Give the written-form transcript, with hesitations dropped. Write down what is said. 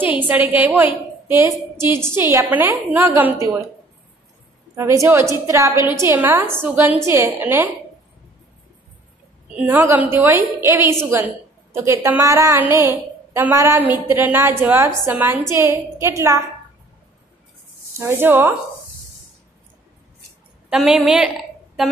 છે એ સડી ગઈ હોય તે ચીજ છે એ આપણને ન ગમતી હોય. હવે જો ચિત્ર આપેલું છે, એમાં સુગંધ છે અને ન ગમતી હોય એવી સુગંધ. તો કે તમારા અને તમારા મિત્રના જવાબ સમાન છે, કેટલા? હવે જુઓ, તમે.